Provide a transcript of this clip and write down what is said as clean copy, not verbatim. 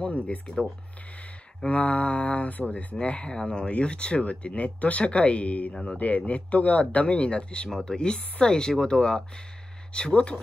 うんですけど、まあ、そうですね。YouTube ってネット社会なので、ネットがダメになってしまうと、一切仕事が、仕事、